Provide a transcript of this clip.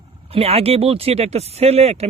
আমি আগে বলছি এটা একটা ছেলে একটা।